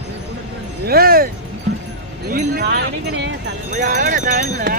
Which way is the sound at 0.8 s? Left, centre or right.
Right.